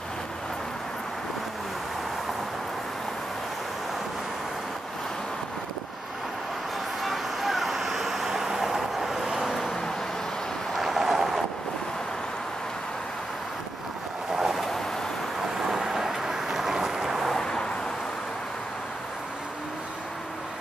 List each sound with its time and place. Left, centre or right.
7.0 s vehicle: centre
10.8 s a sound: centre
14.3 s waves: centre
15.7 s vehicle: centre
17.4 s vehicle: left